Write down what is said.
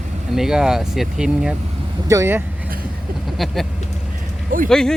อันนี้ก็เสียทินครับโจยะ เฮ้ยเฮ้ย